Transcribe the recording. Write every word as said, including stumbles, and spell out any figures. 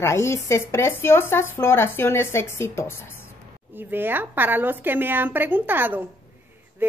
Raíces preciosas, floraciones exitosas. Y vea, para los que me han preguntado, de